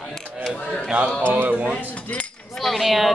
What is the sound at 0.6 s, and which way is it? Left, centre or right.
Speech, left.